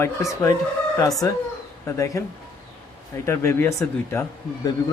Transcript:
White face পাইডটা আছে, তা দেখেন এটার বেবি আছে দুইটা, বেবিগুলো।